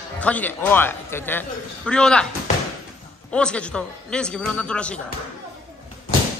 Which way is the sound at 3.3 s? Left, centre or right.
Centre.